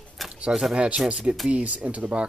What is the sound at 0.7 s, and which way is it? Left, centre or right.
Speech, right.